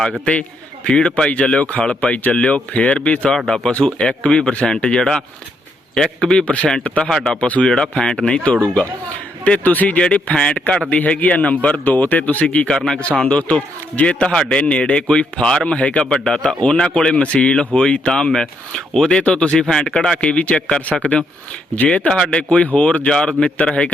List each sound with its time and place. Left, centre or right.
0.9 s a man's voice: left
3.3 s speech: centre
3.7 s speech: left
7.3 s a man's voice: left
7.7 s a man's voice: centre
11.2 s a man's voice: left
12.7 s speech: centre
13.0 s a man's voice: left